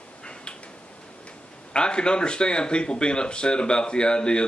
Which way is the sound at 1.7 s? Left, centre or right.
Left.